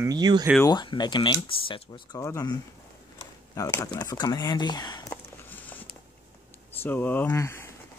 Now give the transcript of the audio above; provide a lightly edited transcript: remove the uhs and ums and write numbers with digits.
Yoo-Hoo Megaminx, that's what it's called. Now the pocket knife will come in handy. So,